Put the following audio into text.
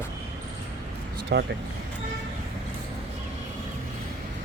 Starting.